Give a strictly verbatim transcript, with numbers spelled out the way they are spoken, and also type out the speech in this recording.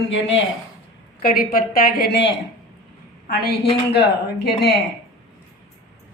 घेणे, कढीपत्ता घेणे आणि हिंग घेणे.